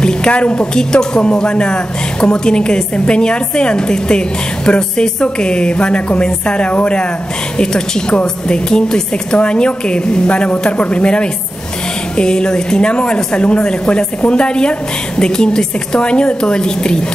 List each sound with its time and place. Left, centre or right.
0.0 s a woman's voice: left
0.7 s speech: centre